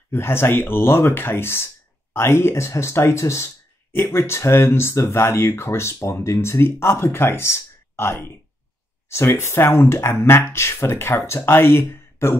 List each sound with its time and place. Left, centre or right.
0.1 s speech: left